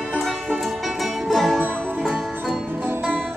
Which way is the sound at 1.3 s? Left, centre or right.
Centre.